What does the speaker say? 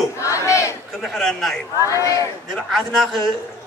ክምሕረና እዩ። ንብዓትና።